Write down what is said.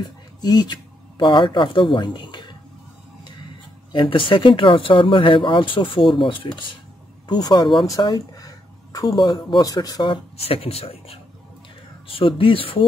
Each part of the winding. And the second transformer have also four MOSFETs, two for one side, two MOSFETs for second side. So these four